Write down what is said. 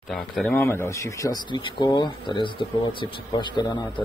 Tak, tady máme další včelstvíčko, tady je zateplovací přepážka daná tady.